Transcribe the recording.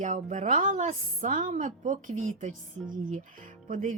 Я обирала саме по квіточці її. Подивіться.